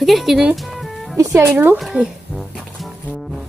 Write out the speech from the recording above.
Okey, kita isi air dulu.